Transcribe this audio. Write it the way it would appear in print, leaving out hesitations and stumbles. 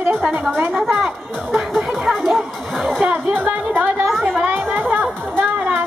でしたね。ごめんなさい。さあ、それではね、じゃあ順番に登場してもらいましょう。ノアラ。